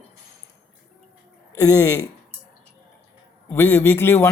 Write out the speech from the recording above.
ఇది వీక్లీ.